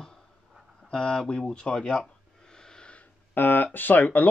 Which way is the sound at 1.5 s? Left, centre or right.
Left.